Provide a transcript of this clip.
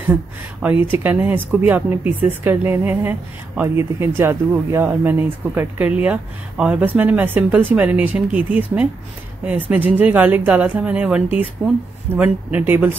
और ये चिकन है, इसको भी आपने पीसेस कर लेने हैं। और ये देखें जादू हो गया और मैंने इसको कट कर लिया। और बस मैंने सिंपल सी मैरिनेशन की थी इसमें। इसमें जिंजर गार्लिक डाला था मैंने 1 टीस्पून, 1 टेबल।